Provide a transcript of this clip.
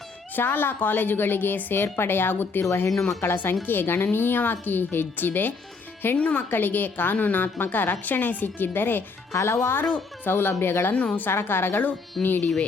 ಶಾಲಾ ಕಾಲೇಜುಗಳಿಗೆ ಸೇರ್ಪಡೆಯಾಗುತ್ತಿರುವ ಹೆಣ್ಣು ಮಕ್ಕಳ ಸಂಖ್ಯೆ ಗಣನೀಯವಾಗಿ ಹೆಚ್ಚಿದೆ. ಹೆಣ್ಣು ಮಕ್ಕಳಿಗೆ ಕಾನೂನಾತ್ಮಕ ರಕ್ಷಣೆ ಸಿಕ್ಕಿದ್ದರೆ ಹಲವಾರು ಸೌಲಭ್ಯಗಳನ್ನು ಸರಕಾರಗಳು ನೀಡಿವೆ.